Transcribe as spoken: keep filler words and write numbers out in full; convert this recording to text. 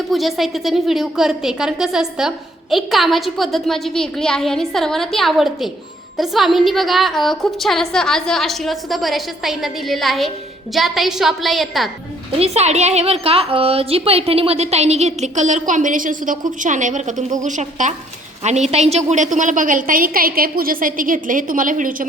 पूजा साहित्याचा मी व्हिडिओ करते, कारण कसं असतं, एक कामाची पद्धत माझी वेगळी आहे आणि सर्वांना ती आवडते. तर स्वामींनी बघा अ, खूप छान असं आज आशीर्वादसुद्धा बऱ्याचशाच ताईंना दिलेला आहे, ज्या ताई शॉपला येतात. तर ही साडी आहे बरं का, अ, जी पैठणीमध्ये ताईंनी घेतली. कलर कॉम्बिनेशनसुद्धा खूप छान आहे बरं का, तुम्ही बघू शकता. आणि ताईंच्या गुड्या तुम्हाला बघायला, ताईंनी काय काय पूजा साहित्य घेतलं हे तुम्हाला व्हिडिओच्या.